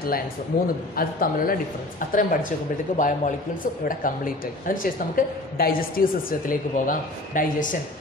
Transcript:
Enzyme മൂന്ന്, അത് തമ്മിലുള്ള ഡിഫറൻസ് അത്രയും പഠിച്ചു നോക്കുമ്പോഴത്തേക്ക് ബയോമോളിക്യൂൾസ് ഇവിടെ കംപ്ലീറ്റ് ആയി. അതിനുശേഷം നമുക്ക് ഡൈജസ്റ്റീവ് സിസ്റ്റത്തിലേക്ക് പോകാം. ഡൈജഷൻ.